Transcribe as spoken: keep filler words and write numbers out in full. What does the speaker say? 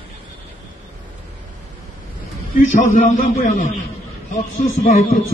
üç Haziran'dan bu yana haksız ve hukuksuz.